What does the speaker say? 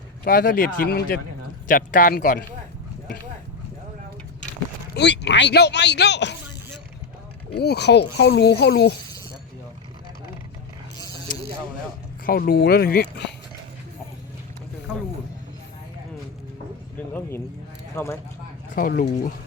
ปลาสลิดหินมันจะจัดการก่อน อุ้ยมาอีกแล้วมาอีกแล้ว อู้เข้ารูเข้ารู เข้ารูแล้วทีนี้ เข้ารู ดึงเข้าหิน เข้าไหม เข้ารู